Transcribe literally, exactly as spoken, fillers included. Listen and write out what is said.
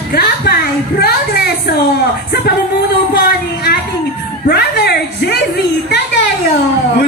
Agapay Progreso sa pamumuno po ng ating Brother J V Tadeo.